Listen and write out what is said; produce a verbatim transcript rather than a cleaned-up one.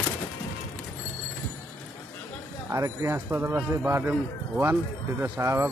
আরেকটি হাসপাতাল আছে বারডেম ওয়ান, সেটা শাহবাগ।